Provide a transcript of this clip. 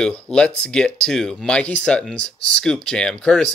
Let's get to Mikey Sutton's Scoopjam, courtesy